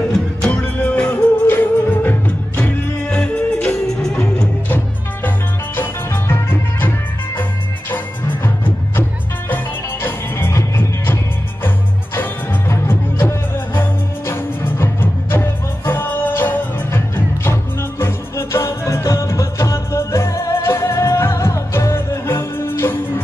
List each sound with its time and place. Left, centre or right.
0.4 s music: centre
4.1 s music: centre
5.8 s music: left
7.9 s music: left
10.0 s music: left
12.6 s music: left